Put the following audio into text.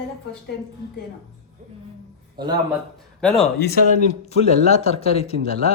First time ತಿಂತೇನೋ. ಅಲ್ಲ, ಮತ್ ನಾನು ಈ ಸಲ ನೀನು ಫುಲ್ ಎಲ್ಲ ತರಕಾರಿ ತಿಂದಲ್ಲ.